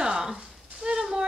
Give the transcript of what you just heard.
A little more.